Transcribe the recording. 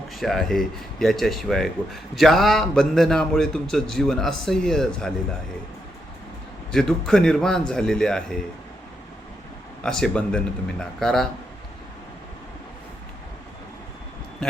मोक्ष आहे. याच्याशिवाय ज्या बंधनामुळे तुमचं जीवन असह्य झालेलं आहे, जे दुःख निर्माण झालेले आहे, असे बंधन तुम्ही नाकारा.